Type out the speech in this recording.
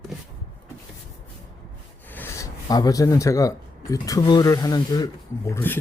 아버지는 제가 유튜브를 하는 줄 모르시.